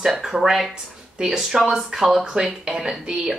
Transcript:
Step Correct, the Australis Color Click, and the